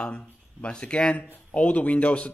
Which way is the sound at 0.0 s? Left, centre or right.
Left.